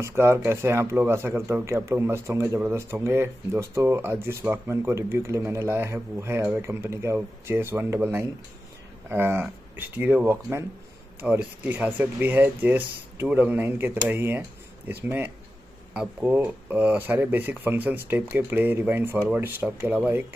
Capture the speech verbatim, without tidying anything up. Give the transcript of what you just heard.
नमस्कार, कैसे हैं आप लोग? आशा करता हूँ कि आप लोग मस्त होंगे, ज़बरदस्त होंगे। दोस्तों, आज जिस वॉकमैन को रिव्यू के लिए मैंने लाया है वो है आवे कंपनी का J S one double nine stereo Walkman. और इसकी खासियत भी है J S two double nine की तरह ही है। इसमें आपको आ, सारे basic functions type के play, rewind, forward, stop के अलावा एक।